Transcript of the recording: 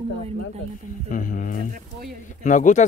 Nos gusta.